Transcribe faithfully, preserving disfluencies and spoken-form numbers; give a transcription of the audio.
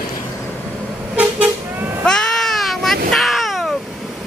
Bang, mantap.